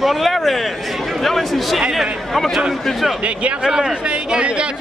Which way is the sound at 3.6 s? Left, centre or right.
Centre.